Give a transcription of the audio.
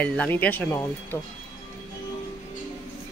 Bella, mi piace molto.